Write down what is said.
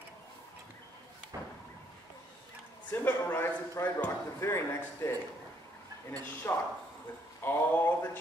Simba arrives at Pride Rock the very next day and is shocked with all the